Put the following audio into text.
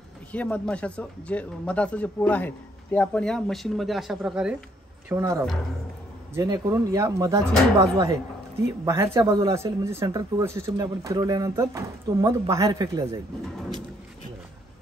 हे मधमाशाचं जे मधाचं जे पोळ आहे ते आपण या मशीनमध्ये अशा प्रकारे ठेवणार आहोत, जेणेकरून या मधाची जी बाजू आहे ती बाहेरच्या बाजूला असेल, म्हणजे सेंट्रल फ्युगल सिस्टमने आपण फिरवल्यानंतर तो मध बाहेर फेकला जाईल.